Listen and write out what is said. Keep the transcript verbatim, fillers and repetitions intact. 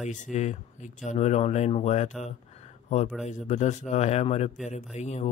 भाई से एक जानवर ऑनलाइन मंगवाया था और बड़ा ही ज़बरदस्त रहा है। हमारे प्यारे भाई हैं वो।